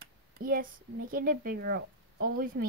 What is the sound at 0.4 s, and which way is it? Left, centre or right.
Speech, right.